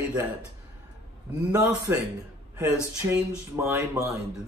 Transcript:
That nothing has changed my mind.